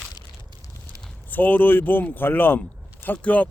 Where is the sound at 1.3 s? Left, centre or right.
Left.